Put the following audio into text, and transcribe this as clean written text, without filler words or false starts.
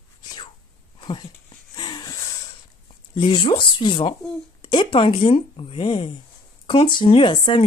Il est où? Ouais. Les jours suivants, Épingline, ouais, continue à s'amuser.